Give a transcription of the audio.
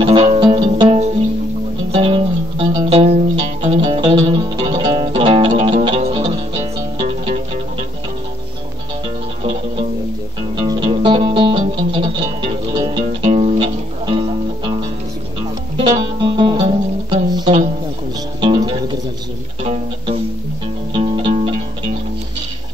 (no speech)